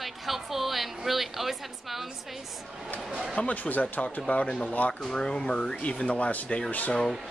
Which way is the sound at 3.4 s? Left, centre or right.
Left.